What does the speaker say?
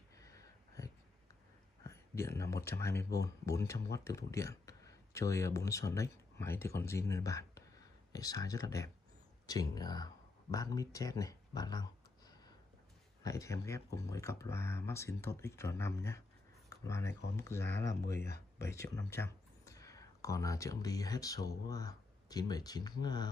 Đấy. Điện là 120V, 400W tiêu thụ điện, chơi 4 sonic, máy thì còn zin nguyên bản. Đấy, size rất là đẹp. Chỉnh bát mid chét này, ba lăng. Lại thêm ghép cùng với cặp loa McIntosh XR5 nhé. Cặp loa này có mức giá là 17 triệu 500. Còn chiếc âm ly hết số 979.